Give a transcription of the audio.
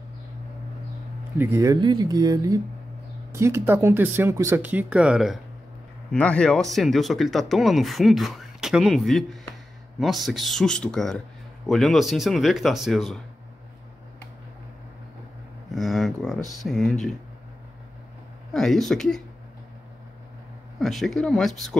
Liguei ali, liguei ali. O que que tá acontecendo com isso aqui, cara? Na real acendeu, só que ele tá tão lá no fundo que eu não vi. Nossa, que susto, cara. Olhando assim você não vê que tá aceso. Agora acende. Ah, é isso aqui? Ah, achei que era mais psicológico.